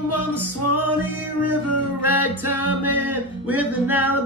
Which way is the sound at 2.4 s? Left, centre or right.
Right.